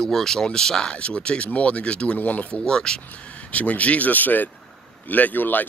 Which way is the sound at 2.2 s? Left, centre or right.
Left.